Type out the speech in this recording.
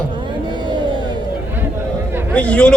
그 이유는.